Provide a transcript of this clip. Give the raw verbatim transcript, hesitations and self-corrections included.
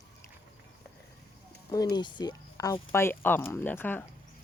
มื้อนี้สิเอาไปอ่อมนะคะ